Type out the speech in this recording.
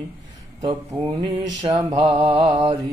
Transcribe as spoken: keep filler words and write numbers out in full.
तो पुनि संभारी।